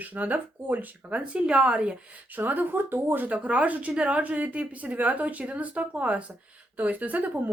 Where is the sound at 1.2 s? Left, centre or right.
Right.